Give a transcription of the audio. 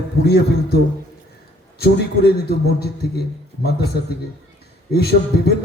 পুড়িয়ে ফেলতো, চুরি করে নিত মসজিদ থেকে, মাদ্রাসা থেকে, এইসব বিভিন্ন।